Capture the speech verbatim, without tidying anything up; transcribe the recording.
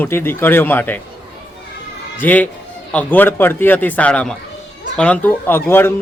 મોટી દીકરીઓ માટે જે અગવડ પડતી હતી શાળામાં, પરંતુ અગવડ.